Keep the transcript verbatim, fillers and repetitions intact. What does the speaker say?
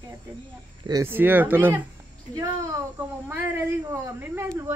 Que tenía. Es cierto, ¿no? Yo como madre digo, a mí me duele.